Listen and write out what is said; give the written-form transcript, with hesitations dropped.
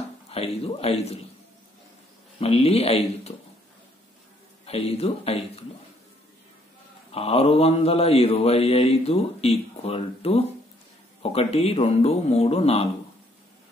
5 ఐదులు, మళ్ళీ 5తో 5 ఐదులు. 625 equal to 1 2 3 4.